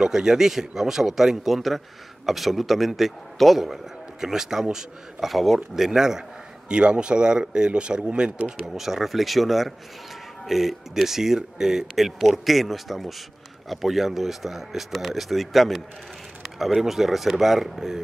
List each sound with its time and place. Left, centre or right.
0.0 s a man's voice: centre
5.3 s a man's voice: centre
5.9 s a man's voice: centre
6.7 s speech: right
8.7 s a man's voice: centre